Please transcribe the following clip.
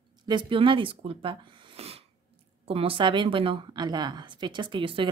Les pido una disculpa. Como saben, bueno, a las fechas que yo estoy